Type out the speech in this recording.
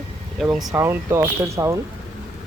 এবং সাউন্ড তো অস্থির সাউন্ড।